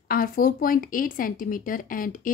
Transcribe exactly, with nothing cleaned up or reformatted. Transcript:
are four point eight centimeter and